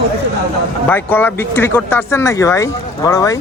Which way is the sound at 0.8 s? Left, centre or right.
Centre.